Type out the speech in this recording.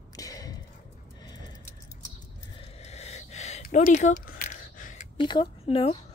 No, Nico. Nico, no.